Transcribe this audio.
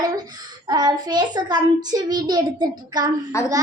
ஃபேஸை காமிச்சு வீடியோ எடுத்துட்டு இருக்காங்க. அதுக்கு.